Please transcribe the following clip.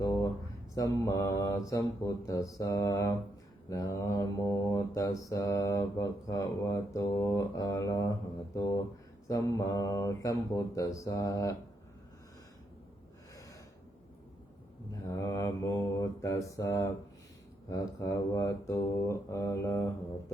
Sammāsambuddhassa. Namo tassa bhagavato arahato sammāsambuddhassa. Namo tassa bhagavato arahato.